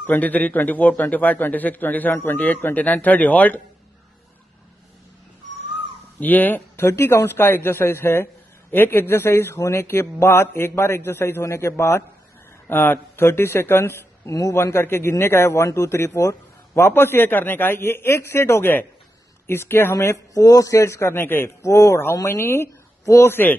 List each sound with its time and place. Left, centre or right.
0.0 s a man's voice: left
6.1 s a man's voice: left
6.8 s speech: left
20.3 s a man's voice: left
21.6 s a man's voice: left